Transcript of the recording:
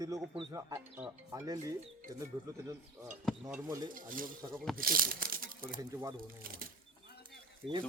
ते लोक पोलीस आलेली, त्यांना भेटलो, त्यांना नॉर्मली आणि सकाळपासून भेटतो, पण त्यांचे वाद होऊ नये म्हणून.